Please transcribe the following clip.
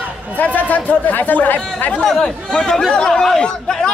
Xem. 2 phút, 2 phút anh ơi. Quyết tâm ơi.